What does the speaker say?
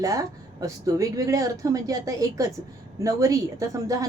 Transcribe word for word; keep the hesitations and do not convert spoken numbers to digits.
असतो. वेगवेगळे अर्थ म्हणजे आता एकच नवरी, आता समजा हा.